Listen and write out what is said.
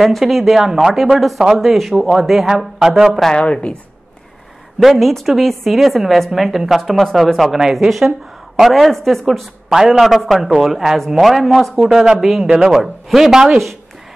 Essentially, they are not able to solve the issue or they have other priorities. There needs to be serious investment in customer service organization, or else this could spiral out of control as more and more scooters are being delivered. Hey Bhavish,